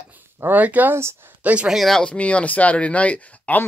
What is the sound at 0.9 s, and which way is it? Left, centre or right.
Speech, right.